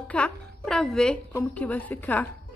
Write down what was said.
Pra ver como que vai ficar.